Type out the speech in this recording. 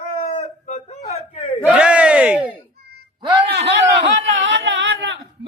జై.